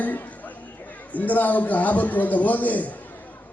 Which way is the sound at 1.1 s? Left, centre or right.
Left.